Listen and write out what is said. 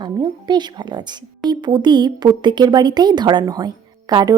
আমিও বেশ ভালো আছি। এই প্রদীপ প্রত্যেকের বাড়িতেই ধরানো হয়, কারণ।